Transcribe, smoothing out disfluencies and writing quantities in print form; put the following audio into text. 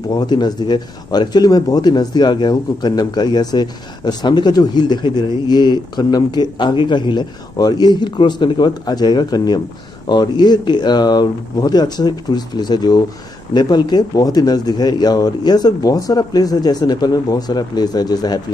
बहुत ही नज़दीक है। और एक्चुअली मैं बहुत ही नज़दीक आ गया हूँ कन्नम का। यहाँ से सामने का जो हिल दिखाई दे रहा है ये कन्नम के आगे का हिल है और ये हिल क्रॉस करने के बाद आ जाएगा कन्यम। और ये बहुत ही अच्छा एक टूरिस्ट प्लेस है जो नेपाल के बहुत ही नज़दीक है। और यह सब बहुत सारा प्लेस है, जैसे नेपाल में बहुत सारा प्लेस है, जैसे हैप्पी।